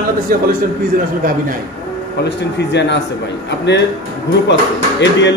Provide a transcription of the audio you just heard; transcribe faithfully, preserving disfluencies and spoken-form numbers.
বাংলাদেশে Holstein Friesian আসলে গাভী নাই। হলস্টেইন ফ্রিজিয়ান আছে ভাই, আপনার গ্রুপ আছে এডিএল।